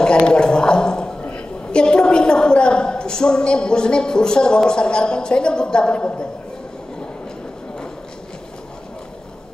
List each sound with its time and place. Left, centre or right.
0.0 s gargling: left
1.3 s a woman's voice: left